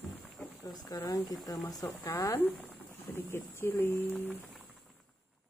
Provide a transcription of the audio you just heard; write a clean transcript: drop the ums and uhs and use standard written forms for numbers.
So, sekarang kita masukkan sedikit cili.